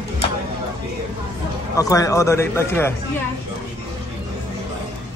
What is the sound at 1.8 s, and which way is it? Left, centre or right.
A man's voice, centre.